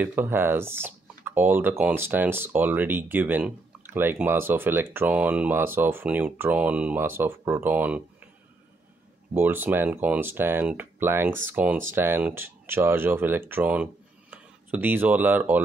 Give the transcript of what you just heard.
Paper has all the constants already given, like mass of electron, mass of neutron, mass of proton, Boltzmann constant, Planck's constant, charge of electron. So these all are